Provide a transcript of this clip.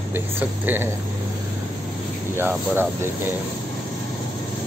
देख सकते हैं। यहाँ पर आप देखें।